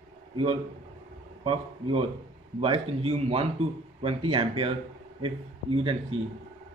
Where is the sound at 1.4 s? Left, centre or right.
Right.